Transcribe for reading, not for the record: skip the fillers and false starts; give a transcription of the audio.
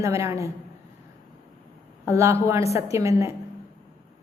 അള്ളാഹുവാണ് സത്യമെന്ന്.